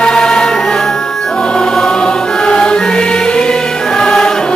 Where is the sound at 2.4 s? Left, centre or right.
Centre.